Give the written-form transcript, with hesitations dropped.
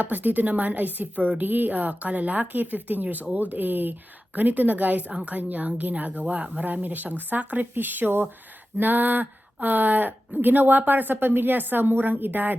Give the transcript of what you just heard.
Tapos dito naman ay si Ferdy, kalalaki, 15 years old, eh ganito na guys ang kanyang ginagawa. Marami na siyang sakripisyo na ginawa para sa pamilya sa murang edad.